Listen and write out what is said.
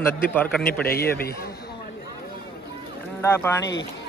नदी पार करनी पड़ेगी अभी। ठंडा पानी।